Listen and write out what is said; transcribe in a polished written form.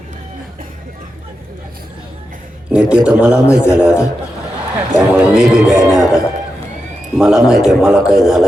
नाही, ते तर मला माहीत झालं आता, त्यामुळे मी बी काय नाही आता. मला माहिती आहे मला काय झालं.